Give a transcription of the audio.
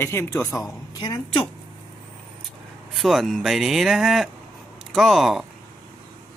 Item จั่ว2แค่นั้นจบ ส่วนใบนี้นะฮะ ก็